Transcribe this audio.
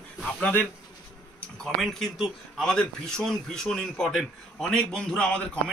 আপনাদের কমেন্ট কিন্তু আমাদের ভীষণ ভীষণ ইম্পর্টেন্ট। অনেক বন্ধুরা আমাদের কমেন্ট।